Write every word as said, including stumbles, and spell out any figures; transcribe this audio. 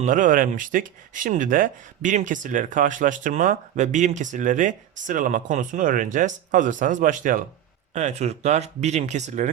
Bunları öğrenmiştik. Şimdi de birim kesirleri karşılaştırma ve birim kesirleri sıralama konusunu öğreneceğiz. Hazırsanız başlayalım. Evet çocuklar, birim kesirleri